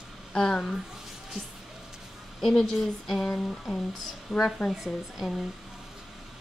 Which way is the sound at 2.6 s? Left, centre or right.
Centre.